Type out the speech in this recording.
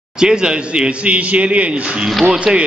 接着也是一些练习，不过这也。